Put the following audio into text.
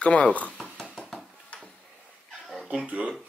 Kom omhoog. Komt ie hoor.